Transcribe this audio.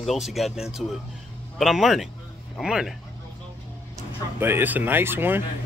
Ngosi got done to it. But I'm learning. I'm learning. But it's a nice one.